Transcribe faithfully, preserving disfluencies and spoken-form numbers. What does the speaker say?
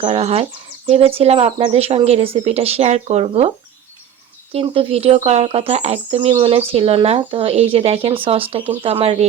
করা হয়। ভেবেছিলাম আপনাদের সঙ্গে রেসিপিটা শেয়ার করব, কিন্তু ভিডিও করার কথা একদমই মনে ছিল না। তো এই যে দেখেন, সসটা কিন্তু আমার।